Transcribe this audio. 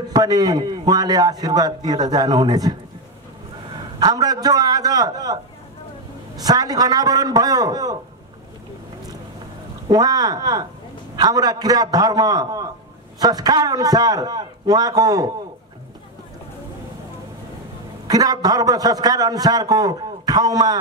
पनि उहाँले आशीर्वाद दिएर जानुहुनेछ। हाम्रा जो आज शालिग अनावरण भयो, उहाँ हाम्रा किराँत धर्म संस्कार अनुसार उहाँको किराँत धर्म संस्कार अनुसारको ठाउँमा।